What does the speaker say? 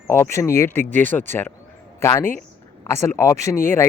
Option A tick చేసి వచ్చారు. కానీ అసలు option A right.